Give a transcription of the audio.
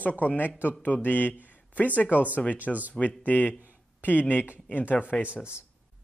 Connected to the physical switches with the PNIC interfaces.